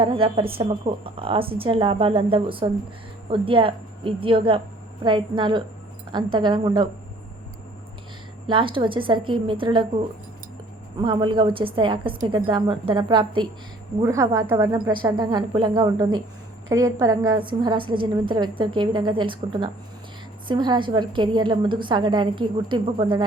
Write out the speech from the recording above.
తరహా పరిశ్రమకు ఆశించిన లాభాలు అందవు. ఉద్యోగ ప్రయత్నాలు అంతగా ఉండవు. లాస్ట్ వచ్చేసరికి మిత్రులకు మామూలుగా వచ్చేస్తాయి. ఆకస్మిక ధనప్రాప్తి, గృహ వాతావరణం ప్రశాంతంగా అనుకూలంగా ఉంటుంది. కెరియర్ పరంగా సింహరాశిలో జన్మించిన వ్యక్తులకు ఏ విధంగా తెలుసుకుంటున్నాం. సింహరాశి వారి కెరియర్లో ముందుకు సాగడానికి, గుర్తింపు పొందడానికి.